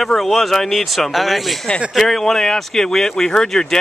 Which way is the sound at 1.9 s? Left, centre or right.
Centre.